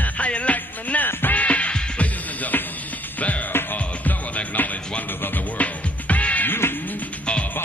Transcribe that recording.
How you like me now? Ladies and gentlemen, there are seven acknowledged wonders of the world. You are about.